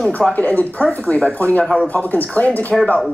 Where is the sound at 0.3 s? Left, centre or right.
Left.